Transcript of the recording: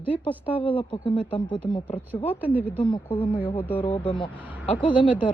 Сюди поставила, поки ми там будемо працювати, невідомо, коли ми його доробимо. А коли ми